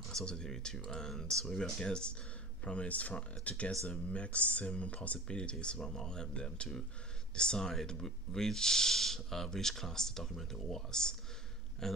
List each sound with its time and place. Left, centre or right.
0.1 s speech: centre